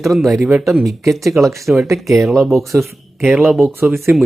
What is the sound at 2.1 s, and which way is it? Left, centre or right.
Speech, centre.